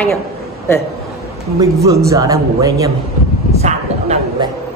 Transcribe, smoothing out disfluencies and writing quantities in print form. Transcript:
Anh ạ. Đây, Minh Vương giờ đang ngủ đây anh em. Sáng nó đang ngủ đây.